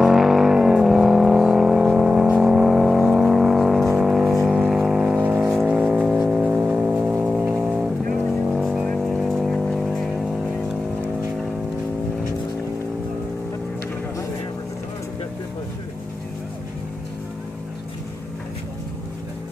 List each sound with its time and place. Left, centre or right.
0.0 s vehicle: centre
4.0 s music: centre
4.5 s vehicle: centre
5.7 s a sound: centre
6.5 s music: centre
8.3 s vehicle: centre
8.8 s vehicle: centre